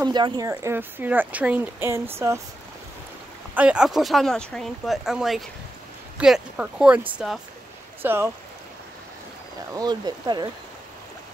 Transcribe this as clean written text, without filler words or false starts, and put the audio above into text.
Come down here if you're not trained and stuff. Of course, I'm not trained, but I'm like good at parkour and stuff. So, yeah, I'm a little bit better.